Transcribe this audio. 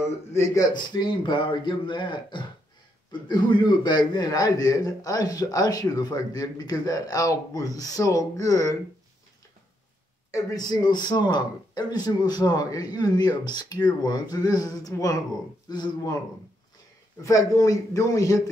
They got staying power, give them that. But who knew it back then? I did. I sure the fuck did, because that album was so good. Every single song, and even the obscure ones, and this is one of them. This is one of them. In fact, the only hit